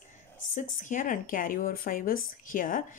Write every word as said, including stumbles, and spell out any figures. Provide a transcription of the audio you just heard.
six here and carry over five is here.